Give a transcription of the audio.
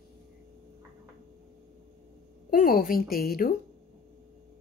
Um ovo inteiro.